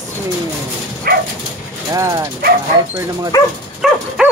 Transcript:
Yan, mga hyper na mga dog.